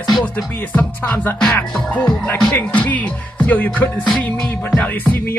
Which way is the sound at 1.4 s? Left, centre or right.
Centre.